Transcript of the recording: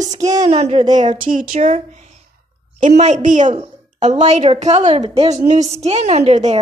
Skin under there, teacher. It might be a lighter color, but there's new skin under there.